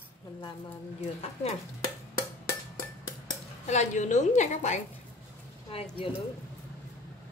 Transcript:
Mình làm dừa tắc nha. Đây là dừa nướng nha các bạn. Đây, dừa nướng.